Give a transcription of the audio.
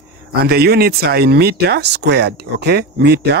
And the units are in meter squared, okay? Meter.